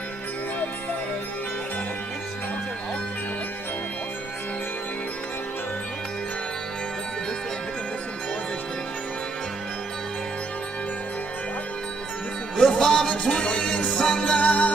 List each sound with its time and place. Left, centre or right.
12.5 s music: centre
14.3 s music: left